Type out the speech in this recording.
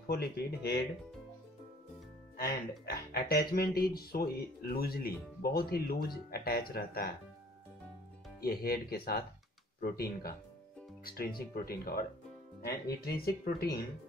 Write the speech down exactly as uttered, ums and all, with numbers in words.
Phospholipid head and attachment is so loosely, बहुत ही loose attach रहता है ये हेड के साथ प्रोटीन का, एक्सट्रिंसिक प्रोटीन का। और and intrinsic protein.